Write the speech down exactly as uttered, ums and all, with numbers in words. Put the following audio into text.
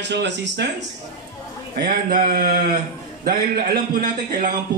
Financial assistance. Ayan, uh, dahil alam po natin kailangan po.